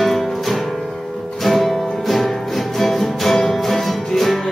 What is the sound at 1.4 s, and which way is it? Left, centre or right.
Music, centre.